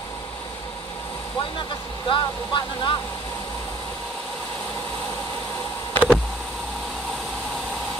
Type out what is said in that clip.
Way na kasiga, guba na na.